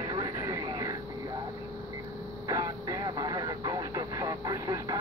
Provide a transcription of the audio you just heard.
Richie. God damn, I heard a ghost of Christmas.